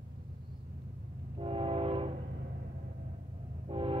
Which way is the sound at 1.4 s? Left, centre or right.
Right.